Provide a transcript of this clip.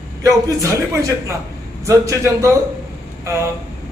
ते ऑफिस झाले पाहिजेत ना. जतची जनता.